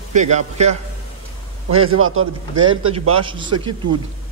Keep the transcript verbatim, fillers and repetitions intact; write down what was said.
Pegar, porque o reservatório velho tá debaixo disso aqui tudo.